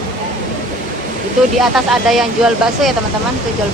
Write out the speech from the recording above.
Itu di atas ada yang jual bakso ya teman-teman, itu jual.